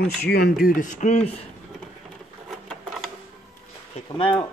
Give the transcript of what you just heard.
Once you undo the screws, take them out.